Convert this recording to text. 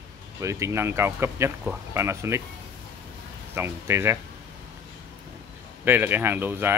Với tính năng cao cấp nhất của Panasonic dòng TZ. Đây là cái hàng đấu giá.